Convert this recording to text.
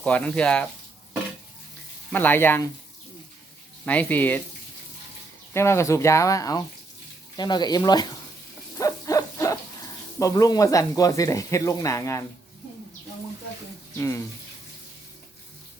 ก่อนนั่นเทื่อ มันหลายอย่าง ไหนสิ จังน้อยก็สูบยาวะเอา จังน้อยก็เอ็มร้อย บำรุงมาสั่นกว่าสิได้เฮ็ดลงหน้างาน ลองมึงก็จริง อืม